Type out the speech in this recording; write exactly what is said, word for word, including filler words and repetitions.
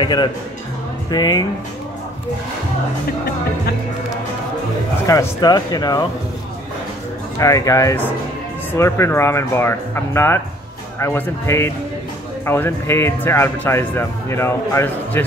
I get a thing. It's kind of stuck, you know. All right, guys, Slurpin' Ramen Bar. I'm not, I wasn't paid, I wasn't paid to advertise them, you know. I was just